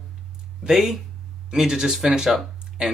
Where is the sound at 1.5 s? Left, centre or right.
Right.